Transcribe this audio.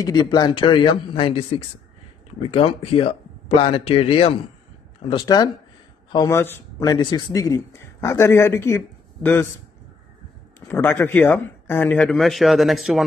Degree planetarium 96. Become here planetarium. Understand how much? 96 degree. After you have to keep this protractor here and you have to measure the next one.